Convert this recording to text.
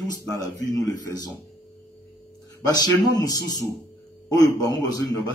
Tous dans la vie, nous le faisons. Baschéma mosusu oyo bango bazolinga.